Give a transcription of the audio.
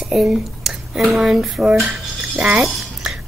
In my mind for that.